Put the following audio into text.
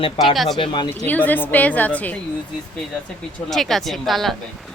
Part হবে, মানি chamber, huge space আছে। Huge space আছে, পিছনে ঠিক আছে, চেম্বার হবে।